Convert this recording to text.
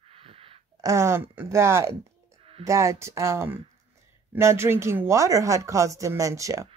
that not drinking water had caused dementia.